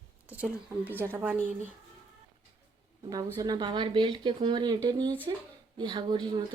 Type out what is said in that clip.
তো চলুন আমি পিৎজাটা বানিয়ে নিই। বাবুসোনা বাবার বেল্টকে কোমরে এঁটে নিয়েছে, দিয়ে হাগরির মতো।